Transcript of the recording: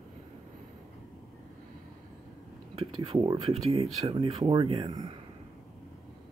54, 58, 74 again.